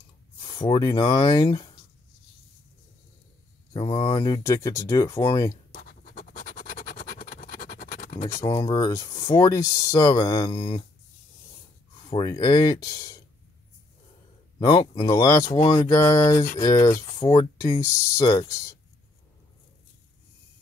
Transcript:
49. Come on, new tickets, do it for me. Next number is 47. 48. Nope. And the last one, guys, is 46.